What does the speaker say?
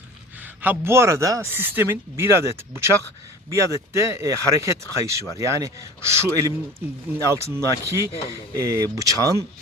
Ha bu arada sistemin bir adet bıçak, bir adet de hareket kayışı var. Yani şu elimin altındaki bıçağın.